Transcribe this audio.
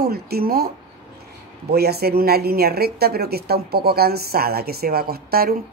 Último, voy a hacer una línea recta, pero que está un poco cansada, que se va a costar un